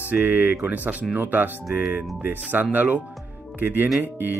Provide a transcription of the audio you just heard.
Con esas notas de sándalo que tiene. Y